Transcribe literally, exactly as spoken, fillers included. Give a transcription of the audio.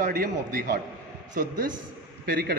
Pericardium of the heart. So this pericardium.